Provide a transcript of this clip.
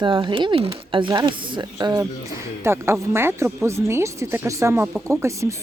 Гривень, а зараз так, а в Метро по знижці така ж сама упаковка.